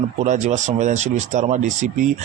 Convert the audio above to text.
પુરા જેવા સંવેદનશીલ વિસ્તારોમાં ડીસીપી.